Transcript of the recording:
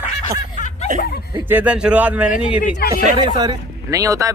चेतन शुरुआत मैंने नहीं की थी। Sorry sorry. नहीं होता है।